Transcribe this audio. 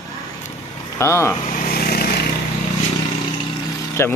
हाँ।